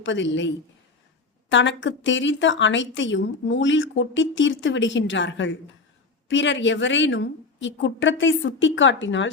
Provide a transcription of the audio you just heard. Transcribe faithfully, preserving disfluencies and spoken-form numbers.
இருப்பதில்லை. தனக்குத் தெரிந்த அனைத்தையும் நூலில் கொட்டித் தீர்த்து விடுகின்றார்கள். பிறர் எவரேனும் இக்குற்றத்தைச் சுட்டிக் காட்டினால்.